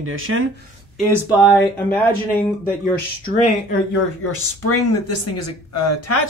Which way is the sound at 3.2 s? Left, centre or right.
Left.